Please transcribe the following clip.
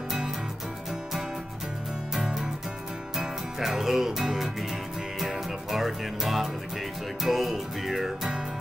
Calhoun would meet me in the parking lot with a case of cold beer.